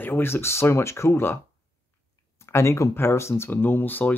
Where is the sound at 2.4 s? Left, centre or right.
Left.